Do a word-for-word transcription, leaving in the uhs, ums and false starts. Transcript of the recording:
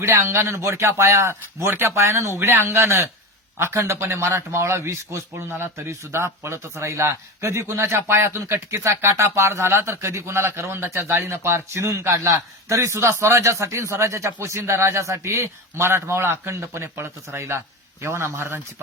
उघड्या अंगानं, बोडक्या पाया बोडक्या पायानं, उघड्या अंगानं अखंडपणे मराठ मावळा वीस कोस पळून आला तरी सुद्धा पळतच राहिला. कधी कुणाच्या पायातून कटकीचा काटा पार झाला तर कधी कुणाला करवंदाच्या जाळीनं पार चिनून काढला, तरी सुद्धा स्वराज्यासाठी आणि स्वराज्याच्या पोशिंदा राजासाठी मराठ मावळा अखंडपणे पळतच राहिला. एव्हाना महाराजांची.